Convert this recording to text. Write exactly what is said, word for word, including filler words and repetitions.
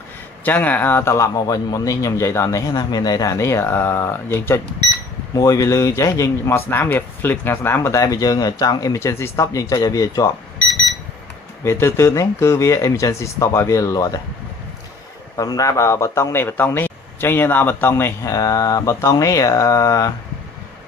ចឹងត្រឡប់មកវិញមុននេះខ្ញុំនិយាយដល់នេះណាមានន័យថានេះយើងចុចមួយវាលឺចេះយើងមកស្ដាំវា flip ខាងស្ដាំប៉ុន្តែបើយើងចង់ emergency stop យើងចុចឲ្យវាជាប់វាទឺទឺនេះគឺវា emergency stop ឲ្យវារលាត់ដែរសម្រាប់ប៊ូតុងនេះប៊ូតុងនេះអញ្ចឹងយើងដល់ប៊ូតុងនេះប៊ូតុងនេះអឺ។